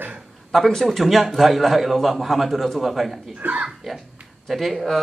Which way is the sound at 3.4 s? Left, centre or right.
Right.